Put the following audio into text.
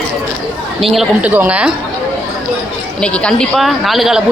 நீங்களும் கும்பிட்டுக்கோங்க. இன்றைக்கி கண்டிப்பாக 4 கால.